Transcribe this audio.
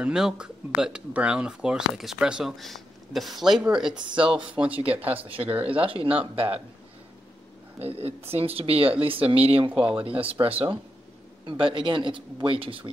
And milk, but brown, of course, like espresso. The flavor itself, once you get past the sugar, is actually not bad. It seems to be at least a medium quality espresso, but again, it's way too sweet.